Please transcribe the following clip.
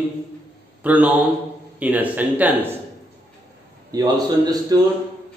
Pronoun in a sentence. You also understood.